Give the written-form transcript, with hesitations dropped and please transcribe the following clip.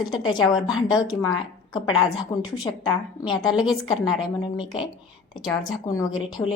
तर त्याच्यावर भांडं किंवा कपडा झाकून ठेवू शकता. मी आता लगेच करणार आहे म्हणून मी काय त्याच्यावर झाकून वगैरे ठेवले.